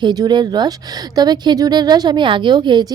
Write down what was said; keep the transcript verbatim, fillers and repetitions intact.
খেজুরের রস। তবে খেজুরের রস আমি আগেও খেয়েছি।